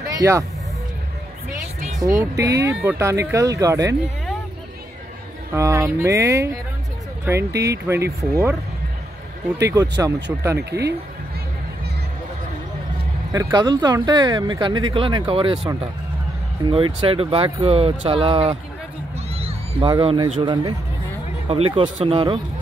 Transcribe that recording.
Yeah, Ooty botanical garden, May 2024 ఊటీకి వచ్చాము చూడటానికి. మీరు కదులుతూ ఉంటే మీకు అన్ని దిక్కులా నేను కవర్ చేస్తూ ఉంటా. ఇంకో ఇటు సైడ్ బ్యాక్ చాలా బాగా ఉన్నాయి చూడండి, పబ్లిక్ వస్తున్నారు.